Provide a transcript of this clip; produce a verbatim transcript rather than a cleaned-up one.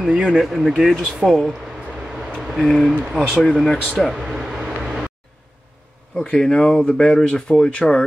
In the unit and the gauge is full, and I'll show you the next step. Okay, now the batteries are fully charged.